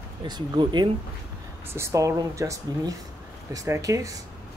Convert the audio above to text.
As you go in, it's a storeroom just beneath the staircase.